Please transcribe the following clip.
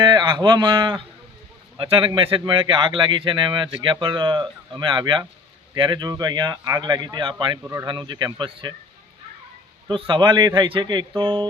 આહવામાં અચાનક મેસેજ મળ્યો કે આગ લાગી છે અને અમે જગ્યા પર અમે આવ્યા ત્યારે જોયું કે અહીંયા આગ લાગી હતી. આ પાણી પુરવઠાનું જે કેમ્પસ છે, તો સવાલ એ થાય છે કે એક તો